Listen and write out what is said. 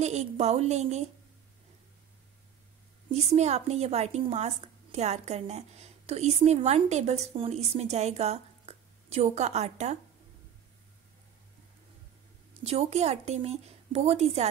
एक बाउल लेंगे जिसमें आपने ये वाइटनिंग मास्क तैयार करना है। तो इसमें 1 टेबलस्पून इसमें जाएगा जौ का आटा। जौ के आटे में बहुत ही ज़्यादा।